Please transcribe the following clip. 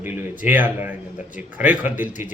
વડીલોએ જે આ લડાઈની અંદર જે ખરેખર દિલથી.